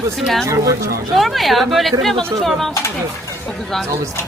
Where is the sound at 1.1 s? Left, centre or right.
Centre.